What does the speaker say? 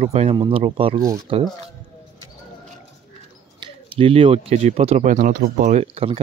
ರೂಪಾಯಿಂದ 300 ರೂಪಾಯಿವರೆಗೂ ಹೋಗ್ತದೆ. ಲಿಲ್ಲಿ ಹೋಗಿ ಕೆಜಿ 20 ರೂಪಾಯಿ 40 ರೂಪಾಯಿ. ಕನಕ.